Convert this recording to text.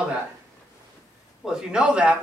That? Well, if you know that,